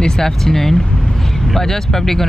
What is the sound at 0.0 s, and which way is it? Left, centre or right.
Speech, centre.